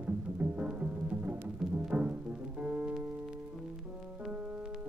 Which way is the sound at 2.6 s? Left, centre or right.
Right.